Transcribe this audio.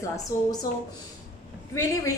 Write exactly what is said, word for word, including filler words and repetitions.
lah. So so really really.